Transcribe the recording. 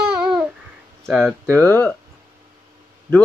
Satu.